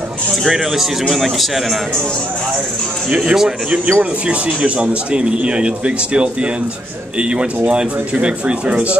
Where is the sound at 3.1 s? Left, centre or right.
Centre.